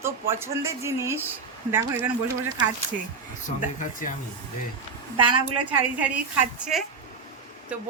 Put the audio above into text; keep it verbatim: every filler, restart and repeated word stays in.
তো পছন্দের জিনিস দেখো, এখানে বসে বসে খাচ্ছে। সঙ্গে খাচ্ছি আমি। দানাগুলো ছাড়িয়ে ছাড়িয়ে খাচ্ছে। তো।